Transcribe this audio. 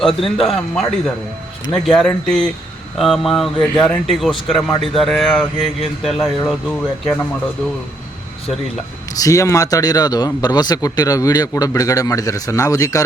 ಅದರಿಂದ ಮಾಡಿದ್ದಾರೆ. ಸುಮ್ಮನೆ ಗ್ಯಾರಂಟಿಗೋಸ್ಕರ ಮಾಡಿದ್ದಾರೆ, ಹಾಗೆ ಹೀಗೆ ಅಂತೆಲ್ಲ ಹೇಳೋದು, ವ್ಯಾಖ್ಯಾನ ಮಾಡೋದು ಸರಿ ಇಲ್ಲ. ಸಿಎಂ ಮಾತಾಡಿರೋದು, ಭರವಸೆ ಕೊಟ್ಟಿರೋ ವಿಡಿಯೋ ಕೂಡ ಬಿಡುಗಡೆ ಮಾಡಿದ್ದಾರೆ ಸರ್. ನಾವು ಅಧಿಕಾರ.